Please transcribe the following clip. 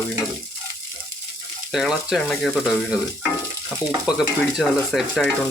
വീണത്, തിളച്ച എണ്ണയ്ക്കകത്തോട്ടാണ് വീണത്. അപ്പോൾ ഉപ്പൊക്കെ പിടിച്ച് നല്ല സെറ്റായിട്ടുണ്ട്.